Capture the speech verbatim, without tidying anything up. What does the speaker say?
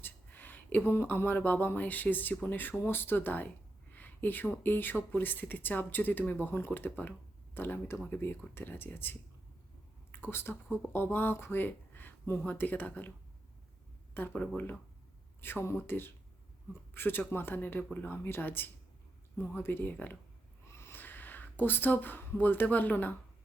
এবং আমার বাবা মায়ের শেষ জীবনের সমস্ত দায়, এই এই সব পরিস্থিতির চাপ যদি তুমি বহন করতে পারো, তাহলে আমি তোমাকে বিয়ে করতে রাজি আছি। কৌস্তভ খুব অবাক হয়ে মহুয়ার দিকে তাকালো, তারপরে বলল, সম্মতির সূচক মাথা নেড়ে বলল, আমি রাজি। মহুয়া বেরিয়ে গেল। কৌস্তভ বলতে পারল না।